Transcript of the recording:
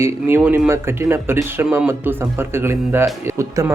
ನೀವು ನಿಮ್ಮ ಕಠಿಣ ಪರಿಶ್ರಮ ಮತ್ತು ಸಂಪರ್ಕಗಳಿಂದ ಉತ್ತಮ.